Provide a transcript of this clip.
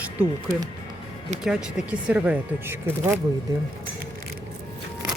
Штуки. Дитячі такі серветочки, два види.